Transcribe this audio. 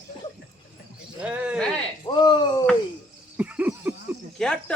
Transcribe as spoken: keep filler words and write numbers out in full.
ஏய், ஓய். கேட்ட.